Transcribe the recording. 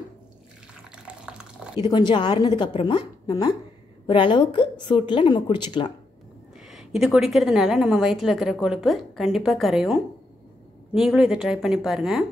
இது கொஞ்சம் ஆறுனதுக்கப்புறமா நம்ம ஒரு அளவுக்கு சூட்டில் நம்ம குடிச்சிக்கலாம். இது குடிக்கிறதுனால நம்ம வயிற்றில் இருக்கிற கொழுப்பு கண்டிப்பாக கரையும். நீங்களும் இதை ட்ரை பண்ணி பாருங்கள்.